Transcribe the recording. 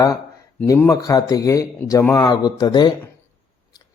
ನಿಮ್ಮ ಖಾತೆಗೆ ಜಮಾ ಆಗುತ್ತದೆ.